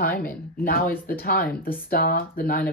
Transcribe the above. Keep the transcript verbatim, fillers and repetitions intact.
Timing. Now is the time. The Star, the Nine of